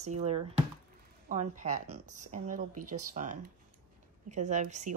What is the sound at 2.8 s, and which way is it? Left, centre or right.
Speech, right.